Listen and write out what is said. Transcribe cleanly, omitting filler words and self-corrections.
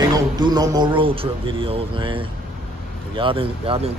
Ain't gonna do no more road trip videos, man. Y'all didn't.